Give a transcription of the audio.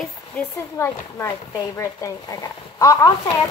This is like my favorite thing I got. I'll say.